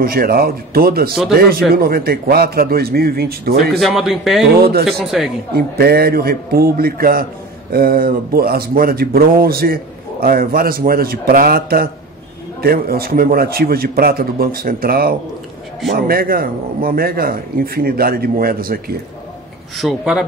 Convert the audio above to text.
Geral, de todas, desde 1094 a 2022. Se eu quiser uma do Império, todas, você consegue? Império, República, as moedas de bronze, várias moedas de prata, tem as comemorativas de prata do Banco Central. Uma mega infinidade de moedas aqui. Show, parabéns.